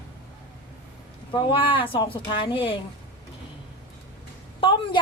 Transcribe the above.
เพราะว่าซองสุดท้ายนี่เอง ต้มย